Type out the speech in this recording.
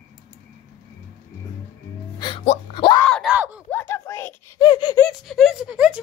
What? Whoa, no! What the freak? It's.